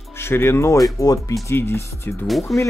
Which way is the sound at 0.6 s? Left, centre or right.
Left.